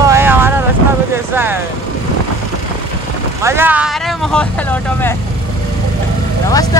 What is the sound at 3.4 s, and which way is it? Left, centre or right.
Speech, centre.